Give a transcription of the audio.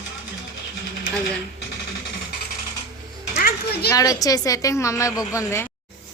అదే కాడ వచ్చేసి అయితే ఇంక మా అమ్మాయి బొబ్బు ఉంది.